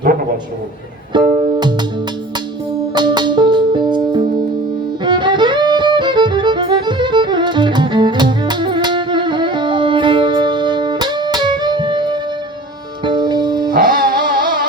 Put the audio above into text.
ধন্যবাদ সকলকে।